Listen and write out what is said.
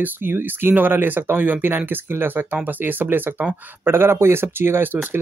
Skin वगैरह ले सकता हूँ, UMP9 की स्किन ले सकता हूँ, बस ये सब ले सकता हूँ। बट अगर आपको ये सब चाहिए गाइस तो इसके लिए।